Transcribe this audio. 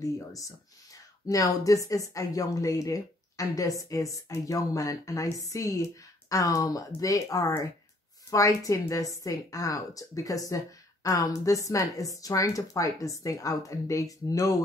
Leos. Now, this is a young lady and this is a young man, and I see they are fighting this thing out because this man is trying to fight this thing out, and they know.